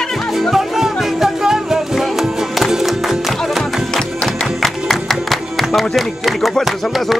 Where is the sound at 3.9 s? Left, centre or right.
Centre.